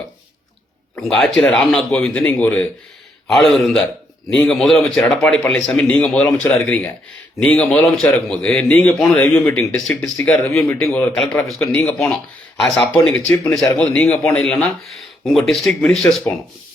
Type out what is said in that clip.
உங்க ஆட்சியில் ராம்நாத் கோவிந்த்னு இங்க ஒரு ஆளுநர் இருந்தார். நீங்க முதலமைச்சர் எடப்பாடி பழனிசாமி, நீங்க முதலமைச்சரா இருக்கிறீங்க. நீங்க முதலமைச்சரா இருக்கும்போது நீங்க போன review meeting, district டிஸ்ட்ரிக்டா review meeting, ஒரு கலெக்டர் ஆஃபீஸ்க்கு நீங்க போனோம். ஆஸ் அப்போ நீங்க சீஃப் மினிஸ்டர் இருக்கும்போது நீங்க போன, இல்லைன்னா உங்க டிஸ்ட்ரிக்ட் மினிஸ்டர்ஸ் போகணும்.